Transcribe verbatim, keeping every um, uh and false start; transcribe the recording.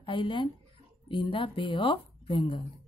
Island in the Bay of Bengal.